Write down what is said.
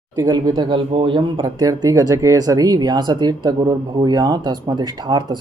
கல்பிதகல்போயம் பிரத்யர்த்தி Gajakesari வியாசதீர்த்த குருர்பூயா தஸ்மதிஷ்டார்த்த.